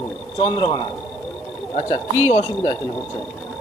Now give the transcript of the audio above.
চন্দ্রকোনা। আচ্ছা, কি অসুবিধা এখানে হচ্ছে?